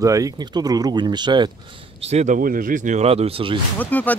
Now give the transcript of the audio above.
Да, и никто друг другу не мешает. Все довольны жизнью, радуются жизни. Вот мы.